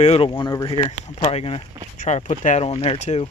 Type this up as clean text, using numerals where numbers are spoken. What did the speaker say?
Toyota one over here. I'm probably going to try to put that on there too.